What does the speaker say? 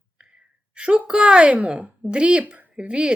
Шукаємо дріб від